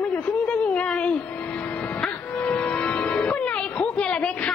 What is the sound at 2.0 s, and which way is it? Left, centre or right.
Music, centre.